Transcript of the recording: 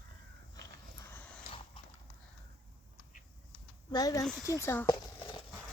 Ver ben tutayım sana.